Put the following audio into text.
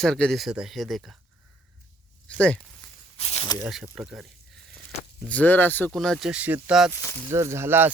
सारखं दिसत आहे. हे देखा, दिसतंय? म्हणजे अशा प्रकारे जर असं कुणाच्या शेतात जर झाला.